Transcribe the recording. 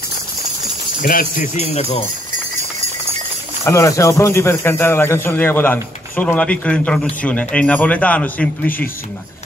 Grazie sindaco. Allora, siamo pronti per cantare la canzone di Capodanno. Solo una piccola introduzione, è in napoletano, semplicissima.